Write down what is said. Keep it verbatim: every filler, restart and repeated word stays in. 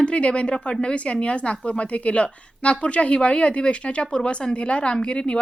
देवेंद्र फडणवीस यांनी आज नागपूरमध्ये केलं. नागपूरच्या हिवाळी अधिवेशनाच्या पूर्वसंध्येला रामगिरी निवास.